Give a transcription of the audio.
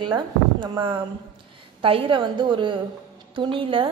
நம்ம தயிரை வந்து ஒரு துணியில்.